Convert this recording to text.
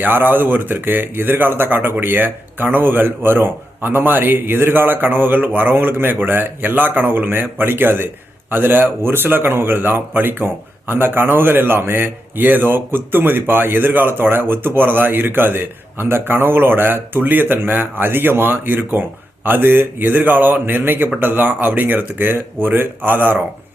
யாராவது ஒருத்தருக்கு எதிர்காலத்தை காட்டக்கூடிய கனவுகள் வரும். அந்த மாதிரி எதிர்கால கனவுகள் வரவங்களுக்குமே கூட எல்லா கனவுகளுமே பலிக்காது. அதில் ஒரு சில கனவுகள் தான் பலிக்கும். அந்த கனவுகள் எல்லாமே ஏதோ குத்து மதிப்பாக எதிர்காலத்தோட ஒத்து போகிறதா இருக்காது. அந்த கனவுகளோட துல்லியத்தன்மை அதிகமாக இருக்கும். அது எதிர்காலம் நிர்ணயிக்கப்பட்டது தான் அப்படிங்கிறதுக்கு ஒரு ஆதாரம்.